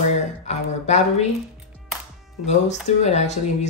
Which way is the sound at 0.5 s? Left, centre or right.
Centre.